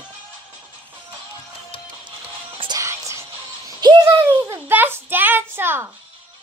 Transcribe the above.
He said he's the best dancer.